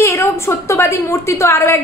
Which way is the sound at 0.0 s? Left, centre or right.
Left.